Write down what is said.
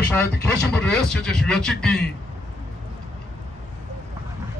བཞག་ཡ་དེ་གལ་ཆེན་པོ་རེད་ཟེར་བྱས་ཞུ་ཡ་གཅིག་དེ་ཡིན།